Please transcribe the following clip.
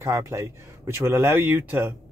CarPlay, which will allow you to